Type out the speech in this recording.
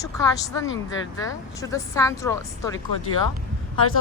Şu karşıdan indirdi. Şurada Centro Storico diyor. Harita.